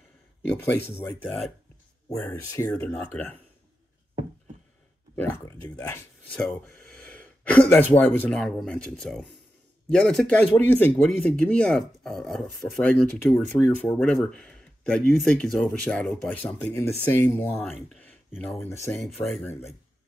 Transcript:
You know, places like that. Whereas here, they're not gonna do that. So that's why it was an honorable mention. So yeah, that's it, guys. What do you think? What do you think? Give me a fragrance or two or three or four, whatever, that you think is overshadowed by something in the same line, you know, in the same fragrance. Like,